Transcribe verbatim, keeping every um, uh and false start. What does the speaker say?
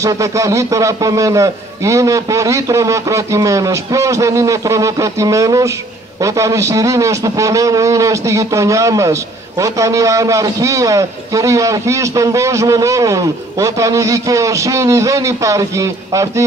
Καλύτερα από μένα, είναι πολύ τρομοκρατημένος. Ποιος δεν είναι τρομοκρατημένος; Όταν οι σειρήνες του πολέμου είναι στη γειτονιά μας, όταν η αναρχία κυριαρχεί στον κόσμο όλον, όταν η δικαιοσύνη δεν υπάρχει, αυτή